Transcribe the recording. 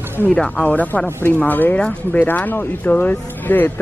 Mira, ahora para primavera, verano y todo es de